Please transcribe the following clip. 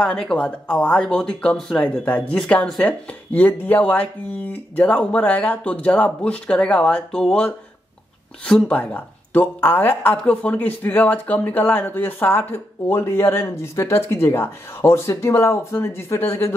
आने के बाद आवाज़ बहुत ही कम सुनाई देता है, जिस कारण से ये दिया हुआ है कि ज़्यादा उम्र आएगा तो ज़्यादा बूस्ट करेगा आवाज़, तो वो सुन पाएगा। तो अगर आपके फ़ोन के स्पीकर आवाज़ कम निकला है ना, तो ये 60 ओल्ड ईयर है ना जिस पे टच कीजिएगा और सेटिंग वाला ऑप्शन है जिस पे टच करिए।